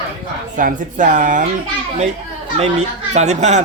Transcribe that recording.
33ไม่มี35